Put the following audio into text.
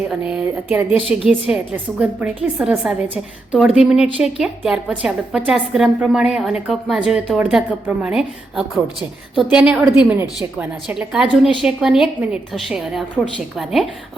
અને અત્યારે દેશી ઘી છે એટલે સુગંધ પણ એટલી સરસ આવે છે. તો અડધી મિનિટ શેકીએ. ત્યાર પછી આપણે 50 ગ્રામ પ્રમાણે અને કપમાં જોઈએ તો અડધા કપ પ્રમાણે અખરોટ છે, તો તેને અડધી મિનિટ શેકવાના છે. એટલે કાજુને શેકવાની 1 મિનિટ થશે અને અખરોટ શેકવાને.